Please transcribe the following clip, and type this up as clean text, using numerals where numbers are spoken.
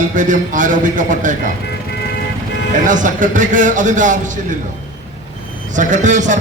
താല്പര്യം ആരോപിക്കപ്പെട്ടേക്കാം. എന്നാൽ സെക്രട്ടറിക്ക് അതിന്റെ ആവശ്യമില്ലല്ലോ. സെക്രട്ടറി.